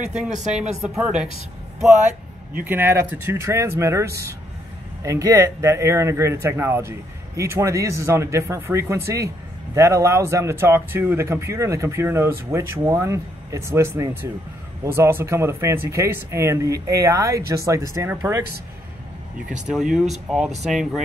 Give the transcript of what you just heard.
Everything the same as the Perdix, but you can add up to two transmitters and get that air integrated technology. Each one of these is on a different frequency. That allows them to talk to the computer, and the computer knows which one it's listening to. Those also come with a fancy case, and the AI, just like the standard Perdix, you can still use all the same great